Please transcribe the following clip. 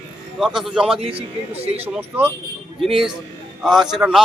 দরখাস্ত জমা দিয়েছি, কিন্তু সেই সমস্ত জিনিস সেটা না।